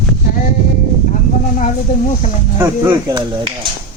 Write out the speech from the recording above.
ধান বানানো হলে তো মুখ খেলাম। খেলালো।